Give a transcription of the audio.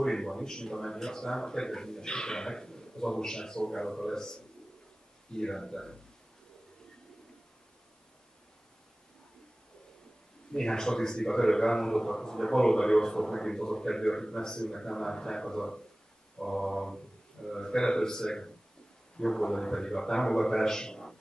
Forintban is, mint amennyi aztán a kedvezményes hitelnek az adósságszolgálata lesz évente. Néhány statisztika az előbb elmondottakhoz, ugye a baloldali oszlop megint azok kedvéért, akik messzi ülnek, nem látják, az a keretösszeg, jobb oldali pedig a támogatás.